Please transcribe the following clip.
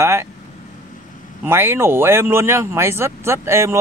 Đấy. Máy nổ êm luôn nhá, máy rất rất êm luôn.